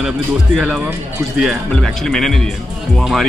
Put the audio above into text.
मैंने अपनी दोस्ती के अलावा कुछ दिया है, मतलब एक्चुअली मैंने नहीं दिया है, वो हमारी।